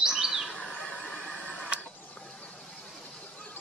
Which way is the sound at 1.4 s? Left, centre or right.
Left.